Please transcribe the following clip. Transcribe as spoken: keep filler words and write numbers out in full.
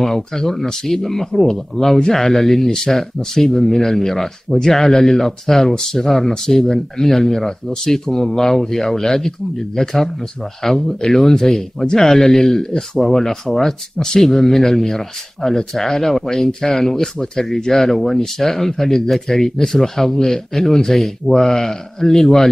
أو كثر نصيبا مفروضا. الله جعل للنساء نصيبا من الميراث، وجعل للأطفال والصغار نصيبا من الميراث. يوصيكم الله في أولادكم للذكر مثل حظ الأنثيين. وجعل للإخوة والأخوات نصيبا من الميراث. قال تعالى: وإن كانوا إخوة رجالا ونساء فللذكر مثل حظ الأنثيين. وللوالدين.